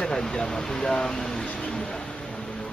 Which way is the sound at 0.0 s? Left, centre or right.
Centre.